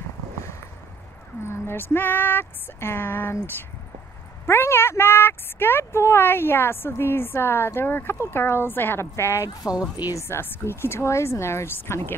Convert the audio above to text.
And there's Max, and bring it, Max. Good boy. Yeah, so these, there were a couple girls. They had a bag full of these squeaky toys, and they were just kind of giving